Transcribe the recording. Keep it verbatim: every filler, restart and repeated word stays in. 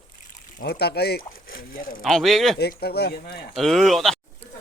เอาตักไอ้ เอาพี่เอกดิ เอกตักไป เออเอาตา